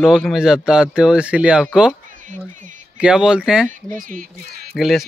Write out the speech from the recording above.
लोक में जाता आते हो, इसीलिए आपको क्या बोलते हैं? गणेश।